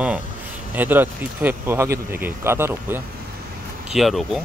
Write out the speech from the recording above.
헤드라이트 PPF 하기도 되게 까다롭고요. 기아 로고.